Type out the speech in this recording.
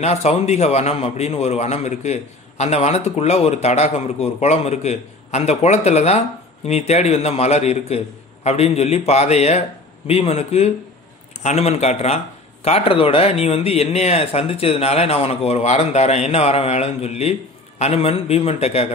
சௌந்திக வனம் அப்படின்னு ஒரு வனம் இருக்குது. அந்த வனத்துக்குள்ளே ஒரு தடாகம் இருக்குது, ஒரு குளம் இருக்குது. அந்த குளத்துல தான் நீ தேடி வந்த மலர் இருக்குது அப்படின்னு சொல்லி பாதையை பீமனுக்கு அனுமன் காட்டுறான். காட்டுறதோட நீ வந்து என்னைய சந்திச்சதுனால நான் உனக்கு ஒரு வரம் தரேன், என்ன வரம் வேணும்னு சொல்லி அனுமன் பீமன்கிட்ட கேட்குறான்.